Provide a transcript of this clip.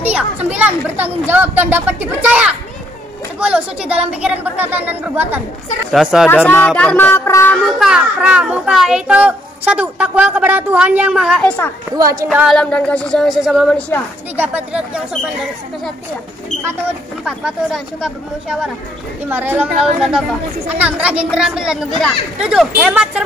9. Bertanggung jawab dan dapat dipercaya. 10. Suci dalam pikiran, perkataan, dan perbuatan. Dasa Dharma Pramuka. Pramuka itu 1. Takwa kepada Tuhan Yang Maha Esa. 2. Cinta alam dan kasih sayang sesama manusia. 3. Patriot yang sopan dan kesatria. 4. Patuh dan suka bermusyawarah. 5. Rela menolong dan tabah. 6. Rajin, terampil dan gembira. 7. Hemat.